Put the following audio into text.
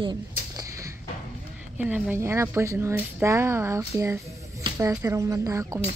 En la mañana pues no estaba, fui a hacer un mandado con mi